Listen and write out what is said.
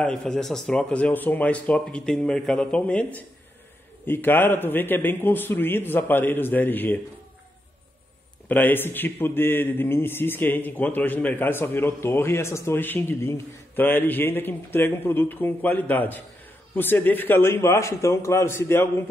E fazer essas trocas. É o som mais top que tem no mercado atualmente. E cara, tu vê que é bem construído os aparelhos da LG. Para esse tipo de mini-sys que a gente encontra hoje no mercado, só virou torre e essas torres Xing Ling. Então a LG ainda que entrega um produto com qualidade. O CD fica lá embaixo, então, claro, se der algum